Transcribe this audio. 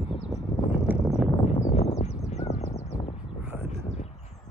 Right.